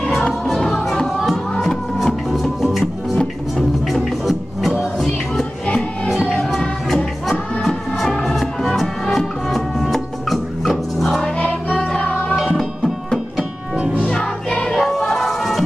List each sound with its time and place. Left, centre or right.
0.0 s music: centre
6.2 s music: centre
11.3 s music: left
12.4 s music: centre
13.9 s music: centre
14.8 s music: centre